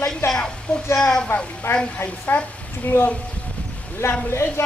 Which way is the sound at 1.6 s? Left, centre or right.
Left.